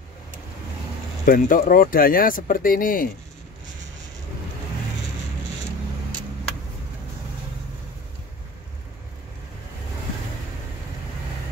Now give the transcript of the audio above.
Bentuk rodanya seperti ini.